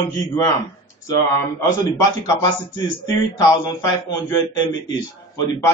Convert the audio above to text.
gig RAM. So also the battery capacity is 3500 mAh for the